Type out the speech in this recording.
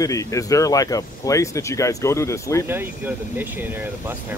Is there like a place that you guys go to to sleep? I know you can go to the Mission or the bus terminal.